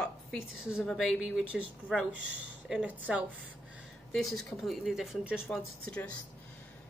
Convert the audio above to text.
Fetuses of a baby, which is gross in itself. This is completely different. Just wanted to just